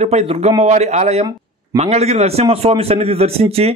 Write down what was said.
దుర్గమ్మవారి ఆలయం, మంగళగిరి నరసింహస్వామి సన్నిధి దర్శించి.